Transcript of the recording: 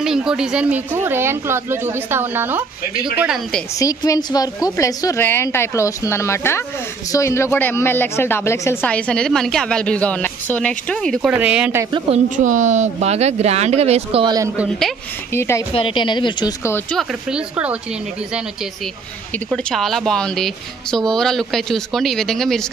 ఇంకో డిజైన్ మీకు రేయన్ క్లాత్లో చూపిస్తా ఉన్నాను. ఇది కూడా అంతే, sequence work plus rayon టైప్లో వస్తుంది అనమాట. సో ఇందులో కూడా M, L, XL, XXL size అనేది మనకి అవైలబుల్గా ఉన్నాయి. సో నెక్స్ట్ ఇది కూడా రేయన్ టైప్లో కొంచెం బాగా గ్రాండ్గా వేసుకోవాలనుకుంటే ఈ టైప్ వెరైటీ అనేది మీరు చూసుకోవచ్చు. అక్కడ ఫ్రిల్స్ కూడా వచ్చినాయండి డిజైన్ వచ్చేసి. ఇది కూడా చాలా బాగుంది. So overall look అయితే చూసుకోండి. ఈ విధంగా మీరు.